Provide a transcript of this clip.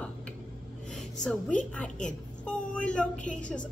So we are in 4 locations.